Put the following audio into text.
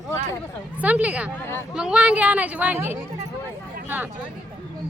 संपली का? मग वांगे आणायचे, वांगे. हा.